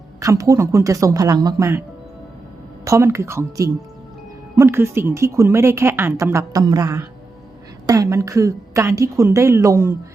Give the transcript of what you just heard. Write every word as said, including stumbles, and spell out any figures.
คำพูดของคุณจะทรงพลังมากๆ เพราะมันคือของจริง มันคือสิ่งที่คุณไม่ได้แค่อ่านตำรับตำรา แต่มันคือการที่คุณได้ลง